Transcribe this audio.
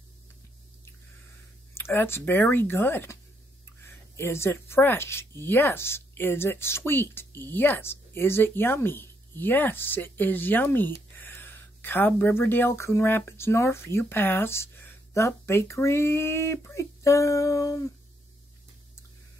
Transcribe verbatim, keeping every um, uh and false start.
That's very good. Is it fresh? Yes. Is it sweet? Yes. Is it yummy? Yes, it is yummy. Cub, Riverdale, Coon Rapids North, you pass the bakery breakdown.